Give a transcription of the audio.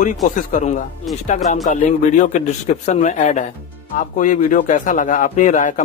पूरी कोशिश करूंगा। इंस्टाग्राम का लिंक वीडियो के डिस्क्रिप्शन में ऐड है। आपको ये वीडियो कैसा लगा अपनी राय।